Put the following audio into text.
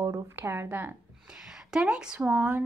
تعارف کردن. The next one.